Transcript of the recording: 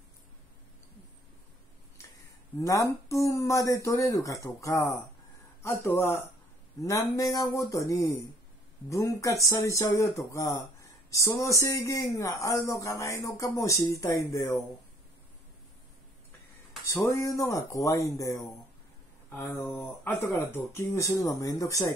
何分まで取れるかとか、あとは何メガごとに分割されちゃうよとか、その制限があるのかないのかも知りたいんだよ。そういうのが怖いんだよ。後からドッキングするのめんどくさい。